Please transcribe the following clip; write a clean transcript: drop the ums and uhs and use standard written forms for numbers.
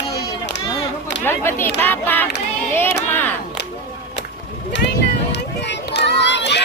Ganpati Bapa લેરમાં.